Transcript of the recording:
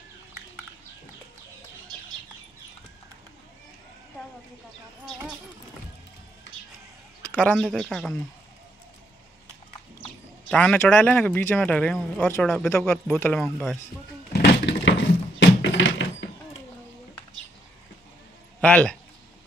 करन दे तो क्या करना। टांगने चढ़ा लेना कि बीच में रख रहे हैं और चढ़ा बेतो कर बोतल में बस। हाल।